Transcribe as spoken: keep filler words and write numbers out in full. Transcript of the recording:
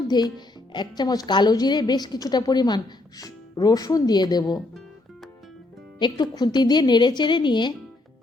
মধ্যেই এক চামচ কালো জিরে, বেশ কিছুটা পরিমাণ রসুন দিয়ে দেব। একটু খুন্তি দিয়ে নেড়ে চেড়ে নিয়ে।